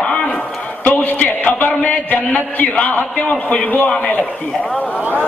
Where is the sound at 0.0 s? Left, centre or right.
Left.